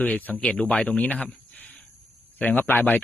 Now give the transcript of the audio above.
คือสังเกตดูใบตรงนี้นะครับ แสดงว่าปลายใบ